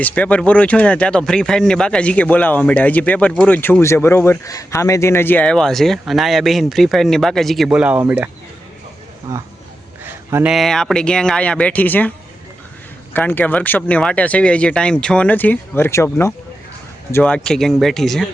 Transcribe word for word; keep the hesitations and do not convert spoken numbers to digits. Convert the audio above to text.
Paper પૂરું થયું ને ત્યાં તો ફ્રી ફાયરની બાકાજી કે બોલાવવા મળ્યા. હજી પેપર પૂરું જ થયું છે, બરોબર? સામેથી હજી આવ્યા છે અને અહીંયા બેહીને ફ્રી ફાયરની બાકાજી કે બોલાવવા મળ્યા. હા, અને આપણી ગેંગ અહીંયા બેઠી છે, કારણ કે વર્કશોપની વાટે છે. હજી ટાઈમ છો નથી વર્કશોપનો. જો, આખી ગેંગ બેઠી છે.